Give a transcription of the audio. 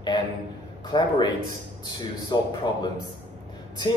And collaborate to solve problems. Team.